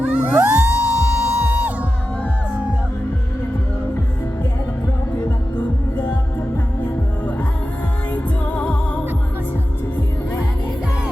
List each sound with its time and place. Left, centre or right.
0.0 s music: centre
0.3 s music: right
0.7 s music: centre
8.1 s music: left